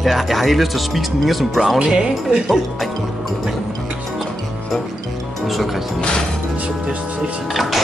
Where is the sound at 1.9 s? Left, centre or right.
Right.